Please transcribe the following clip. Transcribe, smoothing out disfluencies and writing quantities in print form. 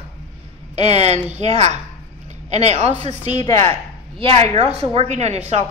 And yeah. And I also see that, yeah, you're also working on yourself.